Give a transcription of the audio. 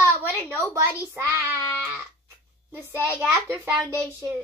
What a nobody sack. The SAG-AFTRA Foundation.